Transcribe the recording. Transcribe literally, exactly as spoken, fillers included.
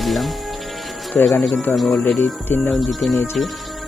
দিলাম। তো এখানে কিন্তু আমি অলরেডি তিন রাউন্ড জিতে নিয়েছি।